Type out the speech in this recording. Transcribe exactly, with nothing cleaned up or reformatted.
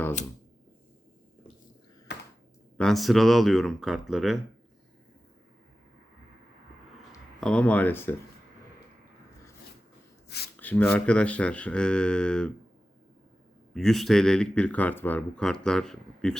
Lazım. Ben sıralı alıyorum kartları. Ama maalesef. Şimdi arkadaşlar, yüz T L'lik bir kart var. Bu kartlar yüksek.